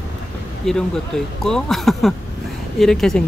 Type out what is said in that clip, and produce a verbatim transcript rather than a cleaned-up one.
이런 것도 있고 이렇게 생긴.